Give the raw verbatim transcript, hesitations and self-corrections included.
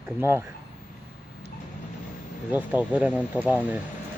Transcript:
Gmach został wyremontowany.